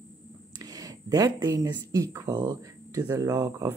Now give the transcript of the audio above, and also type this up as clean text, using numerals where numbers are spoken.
That then is equal to the log of